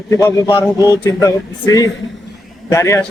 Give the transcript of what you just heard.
কিভাবে পার হবো চিন্তা করতেছি। গাড়ি আসা।